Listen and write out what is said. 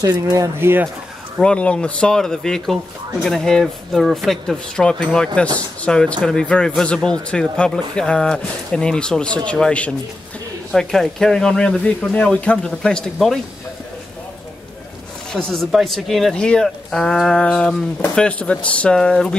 Turning around here, right along the side of the vehicle, we're going to have the reflective striping like this, so it's going to be very visible to the public in any sort of situation. Okay, carrying on around the vehicle now, we come to the plastic body. This is the basic unit here. First of its, it'll be